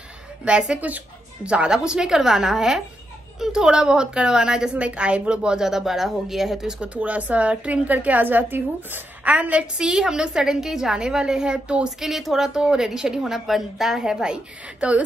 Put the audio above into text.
वैसे कुछ ज़्यादा कुछ नहीं करवाना है, थोड़ा बहुत करवाना है, जैसे लाइक आईब्रो बहुत ज़्यादा बड़ा हो गया है तो इसको थोड़ा सा ट्रिम करके आ जाती हूँ। And let's see, हम लोग सडन के जाने वाले हैं तो उसके लिए थोड़ा तो रेडी शेडी होना पड़ता है भाई। तो।